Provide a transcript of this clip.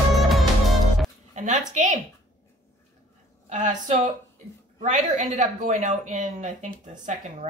And that's game. So Ryder ended up going out in, I think, the second round.